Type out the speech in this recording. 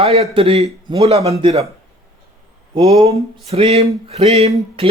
காயத்ரி மூல மந்திரம். ஓம் ஸ்ரீம் ஹ்ரீம்.